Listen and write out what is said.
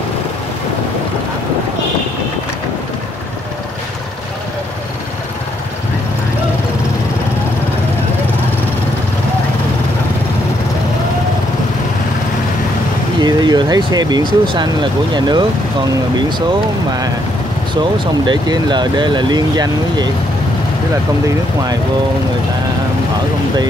Quý vị thì vừa thấy xe biển số xanh là của nhà nước, còn biển số mà số xong để chữ LD là liên danh quý vị, tức là công ty nước ngoài vô người ta mở công ty.